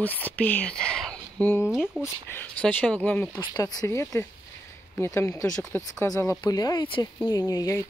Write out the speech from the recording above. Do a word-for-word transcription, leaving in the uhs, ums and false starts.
Успеют. Не успеют. Сначала, главное, пустоцветы. Мне там тоже кто-то сказал, опыляете. Не-не, я и